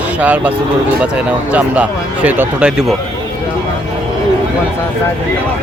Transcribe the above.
ষাঁড় বাছুর গরুগুলো বাচ্চা কেনা হচ্ছে, আমরা সেই তথ্যটাই দিব।